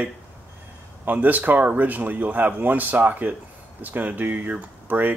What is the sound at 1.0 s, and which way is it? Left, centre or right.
Speech, right.